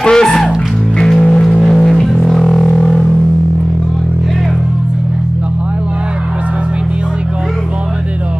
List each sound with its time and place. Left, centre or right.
0.0 s music: centre